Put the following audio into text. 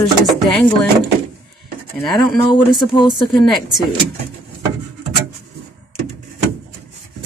It's just dangling, and I don't know what it's supposed to connect to.